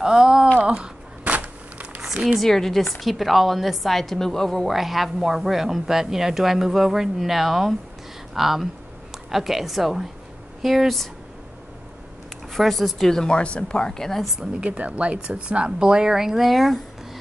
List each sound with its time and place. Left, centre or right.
0.0 s a sound: centre
1.2 s a sound: right
2.4 s a woman's voice: centre
4.6 s a woman's voice: centre
12.5 s a woman's voice: centre
13.2 s speech: left
14.4 s speech: right; by 16.4 s centre
16.4 s a woman's voice: centre